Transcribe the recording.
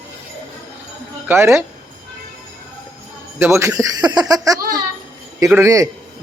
काय रे ते बघ, इकडून ये.